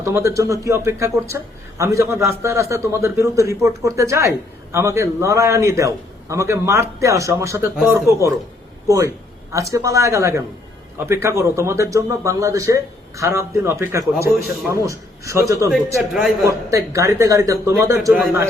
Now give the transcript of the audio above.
তোমাদের জন্য কি অপেক্ষা করছে? আমি যখন রাস্তায় রাস্তায় তোমাদের বিরুদ্ধে রিপোর্ট করতে যাই, আমাকে লড়ায়ানি দাও, আমাকে মারতে আসো, আমার সাথে তর্ক করো। কই আজকে পালায় গেলা কেন? অপেক্ষা করো, তোমাদের জন্য বাংলাদেশে খারাপ দিন অপেক্ষা করছে। দেশের মানুষ সচেতন হচ্ছে। প্রত্যেক গাড়িতে গাড়িতে তোমাদের জন্য।